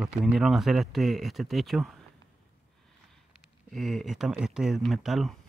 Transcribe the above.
Los que vinieron a hacer este techo, este metal.